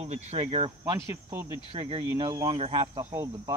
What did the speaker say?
The trigger. Once you've pulled the trigger, you no longer have to hold the button.